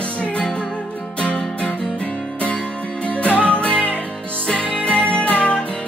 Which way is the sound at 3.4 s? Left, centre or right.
Left.